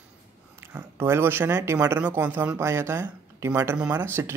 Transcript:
हाँ, 12 क्वेश्चन है, टमाटर में कौन सा अम्ल पाया जाता है? टमाटर में हमारा सिट्रिक।